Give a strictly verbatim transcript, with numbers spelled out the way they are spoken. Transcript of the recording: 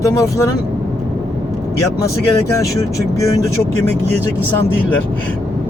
Ektomorfların yapması gereken şu, çünkü bir öğünde çok yemek yiyecek insan değiller.